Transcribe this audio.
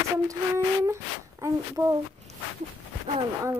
Sometime. On.